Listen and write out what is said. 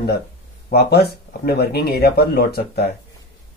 अंदर वापस अपने वर्किंग एरिया पर लौट सकता है।